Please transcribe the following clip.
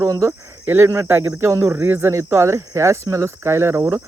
ಒಂದು ಎಲಿಮಿನೇಟ್ ಆಗಿದ್ದಕ್ಕೆ ಒಂದು ರೀಸನ್ ಇತ್ತು. ಆದರೆ ಹ್ಯಾಶ್ ಮೇಲೆ ಸ್ಕೈಲರ್ ಅವರು.